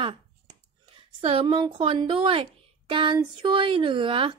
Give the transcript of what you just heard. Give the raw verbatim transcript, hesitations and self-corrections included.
เสริมมงคลด้วยการช่วยเหลือ